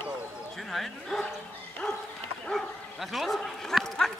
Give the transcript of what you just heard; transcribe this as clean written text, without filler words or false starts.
Schön halten. Lass los.